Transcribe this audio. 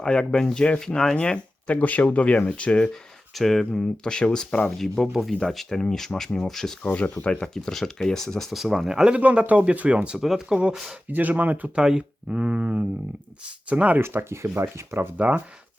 A jak będzie finalnie, tego się dowiemy, czy to się sprawdzi, bo widać ten miszmasz mimo wszystko, że tutaj taki troszeczkę jest zastosowany. Ale wygląda to obiecująco. Dodatkowo widzę, że mamy tutaj scenariusz taki chyba jakiś, prawda?